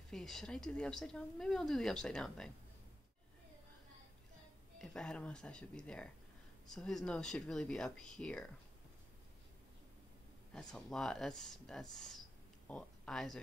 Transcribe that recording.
Face, should I do the upside down? Maybe I'll do the upside down thing. If I had a mustache, it'd be there. So his nose should really be up here. That's a lot. That's, well, eyes are.